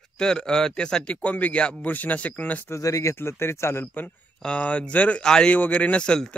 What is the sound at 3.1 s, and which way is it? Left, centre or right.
Speech, left.